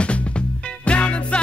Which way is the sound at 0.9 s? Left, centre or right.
Left.